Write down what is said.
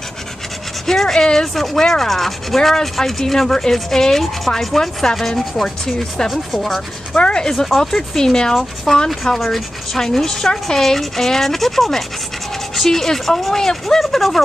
Here is Wera. Wera's ID number is A5174274. Wera is an altered female, fawn-colored, Chinese Shar-Pei, and a pit bull mix. She is only a little bit over